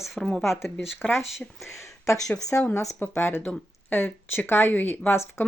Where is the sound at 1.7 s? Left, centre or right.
Left.